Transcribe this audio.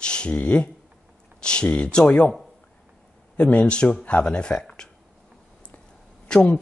起作用. It means to have an effect. 中。